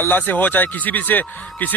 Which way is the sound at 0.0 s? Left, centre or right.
Left.